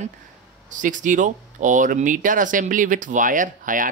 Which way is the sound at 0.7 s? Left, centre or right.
Right.